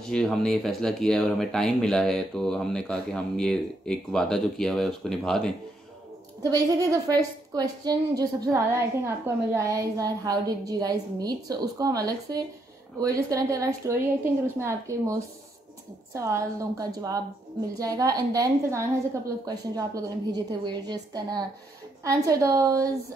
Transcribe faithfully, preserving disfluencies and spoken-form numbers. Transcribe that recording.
हमने ये फैसला किया है और हमें टाइम मिला है, तो हमने कहा कि हम ये एक वादा जो किया हुआ है उसको निभा दें। तो basically the first question जो सबसे ज़्यादा I think आपको और मुझे आया is that how did you guys meet. So उसको हम अलग से we're just gonna tell our story I think, और उसमें आपके मोस्ट सवालों का जवाब मिल जाएगा। And then Faizan has a couple of question जो आप लोगों ने भेजे थे, we're just gonna answer those.